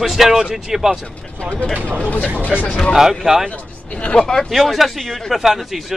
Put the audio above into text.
Put steroids into your bottom. Okay. Well, he always has to use profanities.